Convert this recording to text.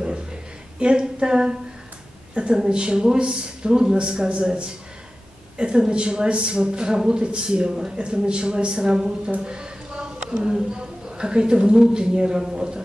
Это началось, трудно сказать, это началась вот работа тела, это началась работа, какая-то внутренняя работа.